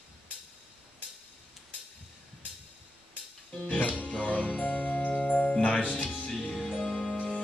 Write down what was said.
Hello, darling. Nice to see you.